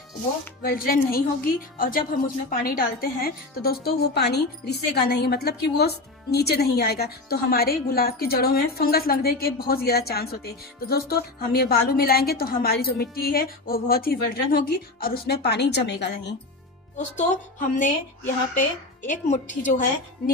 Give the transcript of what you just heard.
वो well drain नहीं होगी और जब हम उसमें पानी डालते हैं तो दोस्तों वो पानी रिसेगा नहीं, मतलब कि वो नीचे नहीं आएगा, तो हमारे गुलाब की जड़ों में फंगस लगने के बहुत ज़्यादा चांस होते हैं। तो दोस्तों हम ये बालू मिलाएंगे तो हमारी जो मिट्टी है वो बहुत ही वेल ड्रेन होगी और उसमें पानी जमेगा नहीं। दोस्तों हमने यहाँ पे एक मुट्ठी जो है।